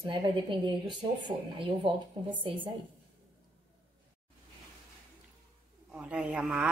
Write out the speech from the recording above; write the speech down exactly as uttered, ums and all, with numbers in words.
né? Vai depender aí do seu forno. Aí eu volto com vocês aí. Olha aí a massa.